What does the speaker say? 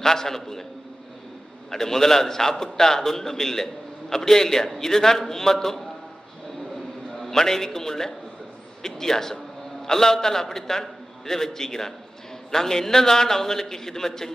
காசு அனுப்புங்க. அது முதலாவது சாப்பிட்டா அது ஒன்றும் இல்லை, அப்படியே இல்லையா? இதுதான் உம்மக்கும் மனைவிக்கும் உள்ள வித்தியாசம். அல்லாஹ் தாலா அப்படித்தான் இதை வச்சுக்கிறான். நாங்க என்னதான் அவங்களுக்கு ஹித்மத்.